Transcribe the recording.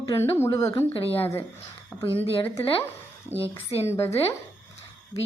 ரெண்டு முழு வர்க்கம் கிடையாது. அப்போ இந்த இடத்துல எக்ஸ் என்பது.